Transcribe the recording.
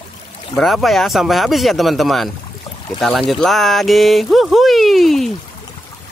Berapa ya sampai habis ya teman-teman? Kita lanjut lagi. Huhui.